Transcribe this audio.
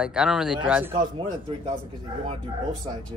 Like, I don't really drive. It actually costs more than 3,000 because if you want to do both sides.